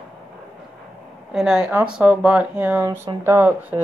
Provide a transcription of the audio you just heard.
And I also bought him some dog food.